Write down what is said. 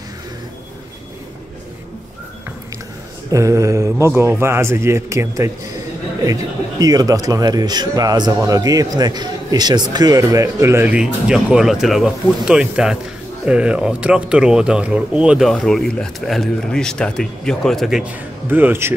Maga a váz egyébként egy irdatlan erős váza van a gépnek, és ez körbe öleli gyakorlatilag a puttonyt, tehát a traktor oldalról, oldalról, illetve előről is, tehát gyakorlatilag egy bölcső.